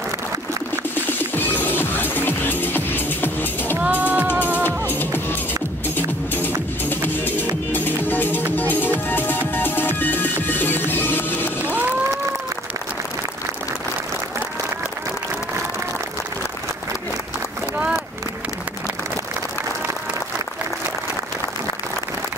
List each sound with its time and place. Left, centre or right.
1.1 s music: left
3.7 s music: right
4.6 s music: left